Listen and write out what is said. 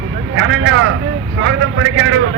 ఘనంగా స్వాగతం పలికారు.